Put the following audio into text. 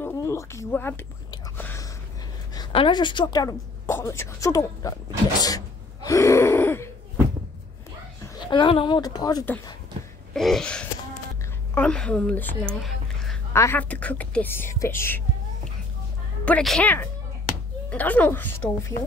Lucky rabbit right there. And I just dropped out of college, so don't this. And I don't want to part of them. I'm homeless now. I have to cook this fish. But I can't. There's no stove here.